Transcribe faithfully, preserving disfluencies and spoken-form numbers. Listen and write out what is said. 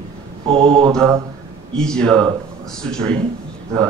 For the easier suturing, the